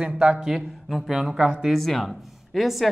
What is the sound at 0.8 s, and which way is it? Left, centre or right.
Speech, centre.